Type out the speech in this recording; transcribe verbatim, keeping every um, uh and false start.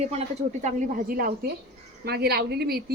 पण आता छोटी चांगली भाजी लावते. मागे लावलेली मेथी.